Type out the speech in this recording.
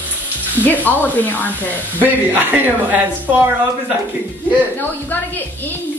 Get all up in your armpit. Baby, I am as far up as I can get. No, you got to get in